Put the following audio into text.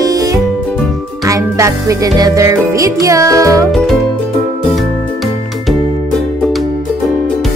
I'm back with another video.